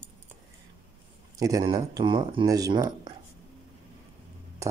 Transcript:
إذا هنا ثم نجمع.